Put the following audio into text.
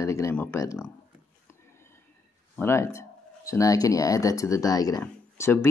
Diagram of parallel. Alright, so now I can add that to the diagram. So B.